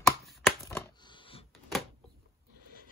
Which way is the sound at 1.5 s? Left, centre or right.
Centre.